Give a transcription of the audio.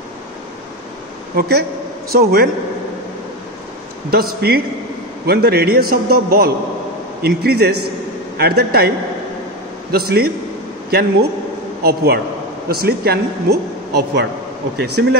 Okay, so when the radius of the ball increases, at that time the slip can move upward. The slip can move upward. Okay, similarly.